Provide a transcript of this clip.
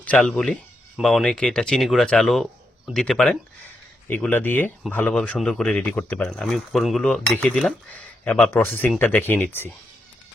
চাল বলি, বা অনেকে এটা চিনি গুঁড়া চালও দিতে পারেন। এগুলা দিয়ে ভালোভাবে সুন্দর করে রেডি করতে পারেন। আমি উপকরণগুলো দেখিয়ে দিলাম, এবার প্রসেসিংটা দেখিয়ে নিচ্ছি।